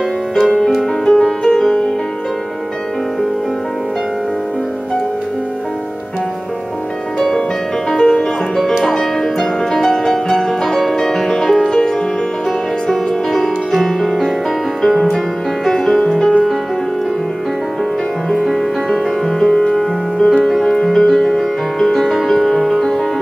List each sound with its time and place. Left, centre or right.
0.4 s music: centre
1.0 s music: centre
7.2 s music: centre
12.8 s music: centre
18.3 s music: centre
19.5 s music: centre
19.8 s music: centre